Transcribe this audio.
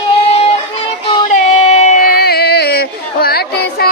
पुढे वाटे.